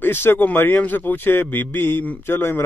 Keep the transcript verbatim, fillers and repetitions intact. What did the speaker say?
इससे को मरियम से पूछे, बीबी चलो।